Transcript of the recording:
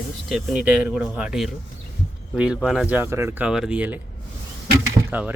Stepney tyre కూడా వాడిర్రు. Wheel పాన జాకరెడ్ కవర్ తీయలే, కవర్.